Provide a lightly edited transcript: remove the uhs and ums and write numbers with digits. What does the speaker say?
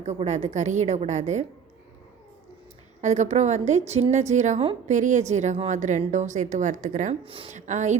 இருக்கக்கூடாது, கருகிடக்கூடாது. அதுக்கப்புறம் வந்து சின்ன ஜீரகம், பெரிய ஜீரகம் அது ரெண்டும் சேர்த்து வறுத்துக்கிறேன்.